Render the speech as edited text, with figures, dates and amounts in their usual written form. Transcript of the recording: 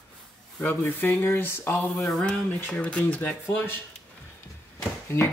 Rub your fingers all the way around, make sure everything's back flush, and you're